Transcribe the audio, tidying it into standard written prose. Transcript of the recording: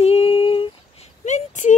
Minty.